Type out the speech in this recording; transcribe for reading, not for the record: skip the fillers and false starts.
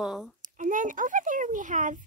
And then over there we have